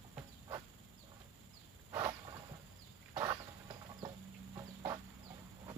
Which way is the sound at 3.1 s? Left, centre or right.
Centre.